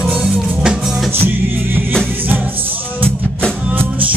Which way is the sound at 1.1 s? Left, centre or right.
Right.